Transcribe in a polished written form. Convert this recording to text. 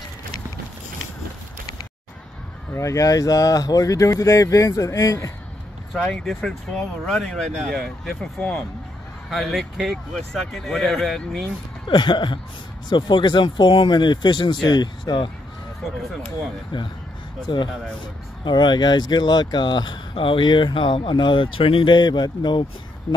All right, guys, what are we doing today, Vince and Ink? Trying different form of running right now. Yeah, different form. High leg kick, We're sucking air. whatever That means. So focus on form and efficiency. Yeah. So focus on form. Yeah. So Let's see how that works. All right, guys, good luck out here. Another training day, but no.